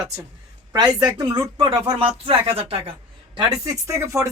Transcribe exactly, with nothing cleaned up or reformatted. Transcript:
পাচ্ছেন। প্রাইস একদম লুটপাট অফার, মাত্র এক হাজার টাকা। থার্টি সিক্স থেকে ফর্টি।